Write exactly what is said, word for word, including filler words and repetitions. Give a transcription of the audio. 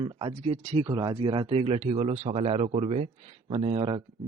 আজকে ঠিক হলো, আজকে রাতে এগুলো ঠিক হলো, সকালে আরও করবে, মানে ওরা।